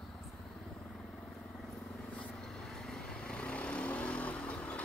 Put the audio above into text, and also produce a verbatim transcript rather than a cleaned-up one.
(no speech)